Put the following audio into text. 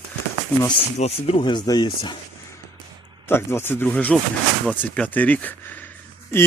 У нас 22, здається. Так, 22 жовтня, 25 рік. І